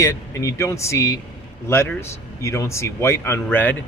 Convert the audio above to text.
It and you don't see letters, you don't see white on red.